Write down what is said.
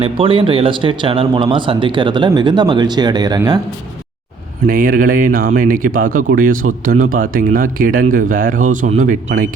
Napoleon real estate channel மூலமாக சந்திக்கிறதுல மிகுந்த மகிழ்ச்சி அடைகிறேங்க. நேயர்களே, நாம் இன்றைக்கி பார்க்கக்கூடிய சொத்துன்னு பார்த்தீங்கன்னா கிடங்கு வேர்ஹவுஸ் ஒன்று விற்பனைக்கு.